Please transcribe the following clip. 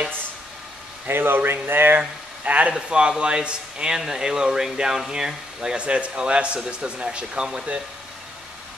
Halo ring there. Added the fog lights and the halo ring down here. Like I said, it's LS, so this doesn't actually come with it.